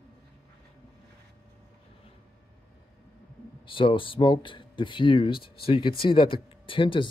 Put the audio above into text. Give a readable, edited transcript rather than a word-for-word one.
So smoked, diffused. So you can see that the tint is